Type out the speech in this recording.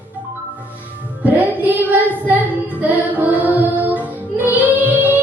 ప్రతి వసంతము నీ.